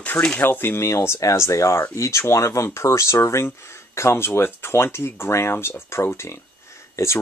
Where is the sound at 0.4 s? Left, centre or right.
Left.